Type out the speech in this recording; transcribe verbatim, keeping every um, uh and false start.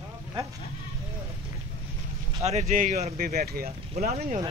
हैं? अरे जे और भी बैठे यार, बुला नहीं।